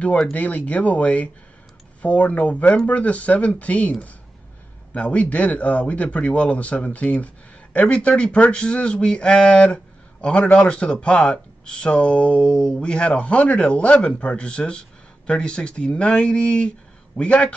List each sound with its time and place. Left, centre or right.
0.3 s a man's voice: left
4.9 s a man's voice: left